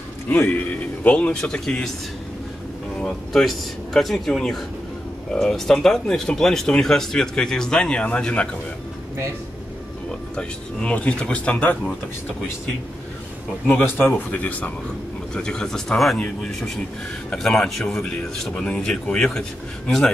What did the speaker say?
Ну и волны все-таки есть. Вот. То есть картинки у них стандартные в том плане, что у них расцветка этих зданий, она одинаковая. Вот, то есть, ну, вот у них такой стандарт, вот такой стиль. Вот, много островов вот этих самых. Вот этих острова, они очень, очень так заманчиво выглядят, чтобы на недельку уехать. Не знаю.